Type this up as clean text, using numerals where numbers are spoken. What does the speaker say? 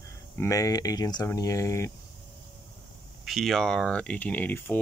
May 1878, PR 1884.